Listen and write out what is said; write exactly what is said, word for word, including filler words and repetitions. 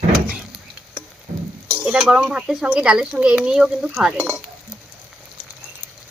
এটা গরম ভাতের সঙ্গে, ডালের সঙ্গে এমনিও কিন্তু খাওয়া যাবে।